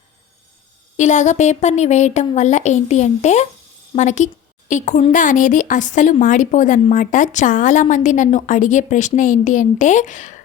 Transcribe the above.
ఇలాగ పేపర్ని వేయటం వల్ల ఏంటి అంటే మనకి ఈ కుండ అనేది అస్సలు మాడిపోదన్నమాట. చాలామంది నన్ను అడిగే ప్రశ్న ఏంటి అంటే,